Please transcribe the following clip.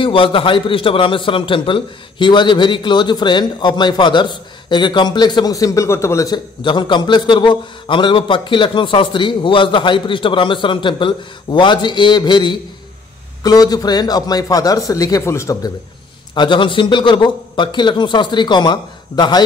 Was the high priest of Rameswaram temple. He was a very close friend of my father's. একে complex এবং simple করতে বলেছে। যখন complex করব, আমরা লিখব Pakshi Lakshman Shastri, who was the high priest of Rameswaram temple, was a very close friend of my father's, লিখে full stop দেবে। আর যখন সিম্পল করব, Pakshi Lakshman Shastri comma the high